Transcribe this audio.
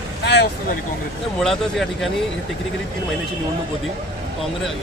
काय अवस्था झाली काँग्रेस? तर मुळातच या ठिकाणी ही टेक्निकली 3 महिन्याची निवडणूक होती. काँग्रेस.